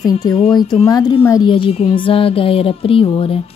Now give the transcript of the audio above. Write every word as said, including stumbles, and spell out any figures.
Noventa e oito, Madre Maria de Gonzaga era priora.